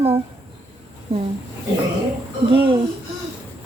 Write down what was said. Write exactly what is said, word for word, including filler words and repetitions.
Mo. Hmm. Gi.